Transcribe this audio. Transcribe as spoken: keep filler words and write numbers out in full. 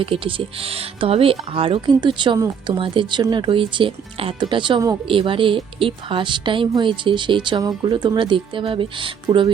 কেটেছে। তবে আরও কিন্তু চমক তোমাদের জন্য রয়েছে, এতটা চমক এবারে এই ফার্স্ট টাইম হয়েছে, সেই চমকগুলো তোমরা দেখতে পাবে পুরো।